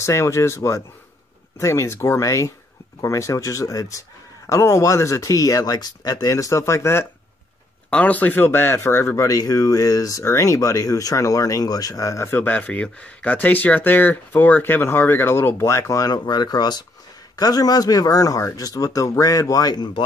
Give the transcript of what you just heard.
Sandwiches, what? I think it means gourmet. Gourmet sandwiches. I don't know why there's a T at the end of stuff like that. I honestly feel bad for everybody who is, or anybody who's trying to learn English. I feel bad for you. Got Tasty right there for Kevin Harvick. Got a little black line right across. Kind of reminds me of Earnhardt, just with the red, white, and black.